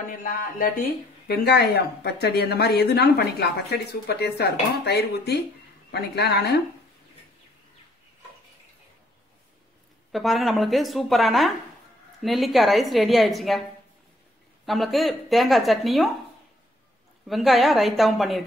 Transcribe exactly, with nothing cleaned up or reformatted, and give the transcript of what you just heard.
பண்ணிடலாம், இல்லாட்டி வெங்காயம் பச்சடி அந்த மாதிரி எதுனாலும் பண்ணிக்கலாம். பச்சடி சூப்பர் டேஸ்ட்டாக இருக்கும். தயிர் ஊற்றி பண்ணிக்கலாம். நான் இப்போ பாருங்கள், நம்மளுக்கு சூப்பரான நெல்லிக்காய் ரைஸ் ரெடி ஆயிடுச்சுங்க. நம்மளுக்கு தேங்காய் சட்னியும் வெங்காயம் ரைத்தாவும் பண்ணியிருக்கேன்.